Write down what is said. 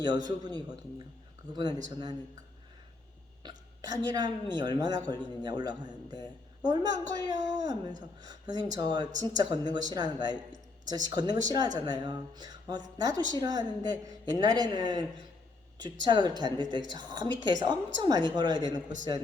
여수분이거든요. 그분한테 전화하니까 향일암이 얼마나 걸리느냐 올라가는데 얼마 안 걸려 하면서 선생님 저 진짜 걷는 거 싫어하는 거 저 걷는 거 싫어하잖아요. 나도 싫어하는데 옛날에는 주차가 그렇게 안 될 때 저 밑에서 엄청 많이 걸어야 되는 코스였는데.